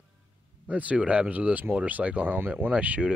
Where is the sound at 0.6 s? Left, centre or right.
Centre.